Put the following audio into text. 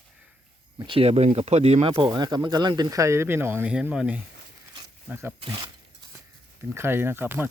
มาเคลียร์เบิ่งกับพอดีมาพอนะครับ มันกำลังเป็นไข่เด้อพี่น้องนี่เห็นบ่นี่ นะครับนี่ เป็นไข่นะครับมา